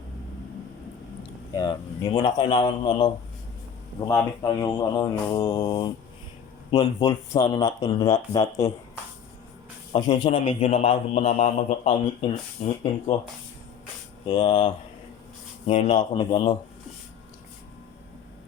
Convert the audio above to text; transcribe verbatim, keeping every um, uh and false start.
Yan, hindi mo na kailangan ano, gumamit ng yung ano, yung twelve volts sa ano natin dati. Pasensya na, medyo namag namamaga pa ang ngipin, ngipin ko. Kaya ngayon lang ako nag ano.